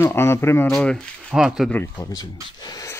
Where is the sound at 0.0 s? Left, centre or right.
Left.